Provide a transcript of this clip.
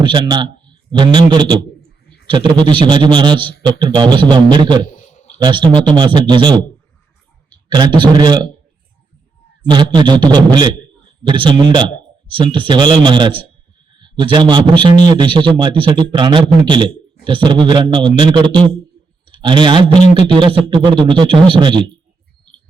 महापुरुषांना वंदन करतो. छत्रपती शिवाजी महाराज, डॉक्टर बाबासाहेब आंबेडकर, राष्ट्रमाता मासाहेब जिजाऊ, क्रांतीसूर्य महात्मा ज्योतिबा फुले, बिरसा मुंडा, संत सेवालाल महाराज व ज्या महापुरुषांनी या देशाच्या मातीसाठी प्राणार्पण केले त्या सर्व वीरांना वंदन करतो. आणि आज दिनांक 13 सप्टेंबर 2024 रोजी.